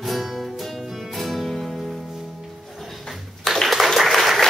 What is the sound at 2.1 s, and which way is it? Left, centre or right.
Music, centre.